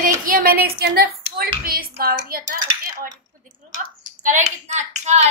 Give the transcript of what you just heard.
देखिए मैंने इसके अंदर फुल पेस्ट डाल दिया था। ओके, और इसको देख लो कलर कितना अच्छा।